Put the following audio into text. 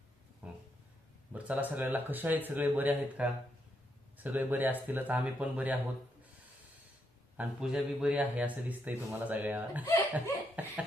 बरं चला, सगळ्याला कसे आहेत? सगळे बरे आहेत का? सगळे बरे असतीलच, आम्ही पण बरे आहोत आणि पूजा बी बरी आहे असं दिसतंय तुम्हाला सगळ्याला.